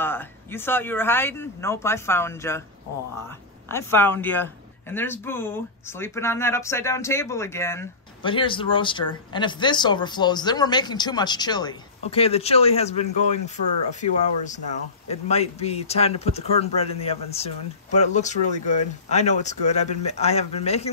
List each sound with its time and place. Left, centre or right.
0.0 s a man's voice: centre
3.6 s a man's voice: centre
14.0 s speech: left
15.0 s speech: centre